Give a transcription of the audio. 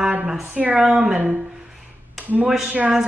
My serum and moisturizer.